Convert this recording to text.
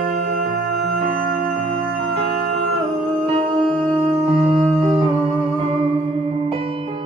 (no speech)